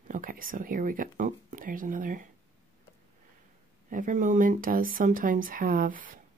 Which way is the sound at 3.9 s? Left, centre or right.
Right.